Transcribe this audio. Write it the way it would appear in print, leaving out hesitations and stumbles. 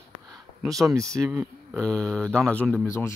Nous sommes ici dans la zone de Maison.